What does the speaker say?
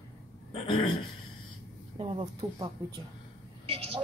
Dem have a Tupac with you.